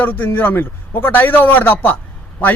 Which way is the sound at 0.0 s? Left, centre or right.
Left.